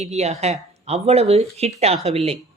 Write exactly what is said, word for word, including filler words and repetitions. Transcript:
ரீதியாக அவ்வளவு ஹிட் ஆகவில்லை.